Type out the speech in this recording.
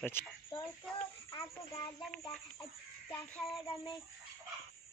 दोस्तों, आपको गार्डन का कैसा लगा? मैं।